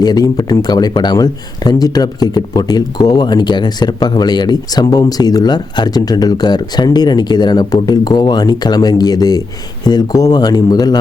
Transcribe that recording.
எதையும் பற்றியும் கவலைப்படாமல் ரஞ்சி டிராபி கிரிக்கெட் போட்டியில் கோவா அணிக்காக சிறப்பாக விளையாடி சம்பவம் செய்துள்ளார் அர்ஜுன் டெண்டுல்கர். சண்டீர் அணிக்கு எதிரான போட்டியில் கோவா அணி களமிறங்கியது. இதில் கோவா அணி முதல்